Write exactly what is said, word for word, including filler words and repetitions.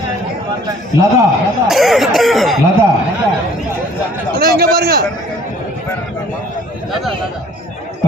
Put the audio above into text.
Latha, Latha. இங்க பாருங்க.